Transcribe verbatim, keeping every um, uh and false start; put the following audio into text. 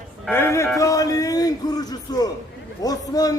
Devlet-i Aliye'nin kurucusu Osman.